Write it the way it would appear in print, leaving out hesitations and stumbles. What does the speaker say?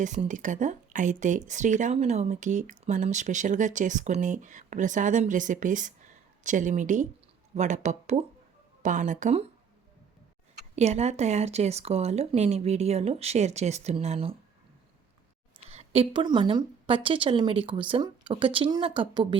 చేసింది కదా. అయితే శ్రీరామనవమికి మనం స్పెషల్గా చేసుకునే ప్రసాదం రెసిపీస్ చలిమిడి, వడపప్పు, పానకం ఎలా తయారు చేసుకోవాలో నేను ఈ వీడియోలో షేర్ చేస్తున్నాను. ఇప్పుడు మనం పచ్చి చలిమిడి కోసం ఒక చిన్న కప్పు.